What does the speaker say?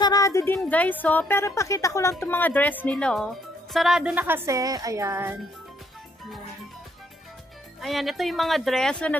Sarado din guys, oh. Pero pakita ko lang itong mga dress nila, oh. Sarado na kasi. Ayan. Ayan. Ayan, ito yung mga dress. So,